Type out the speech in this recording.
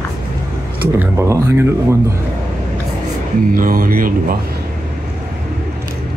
Don't remember that hanging out the window. No, neither do I.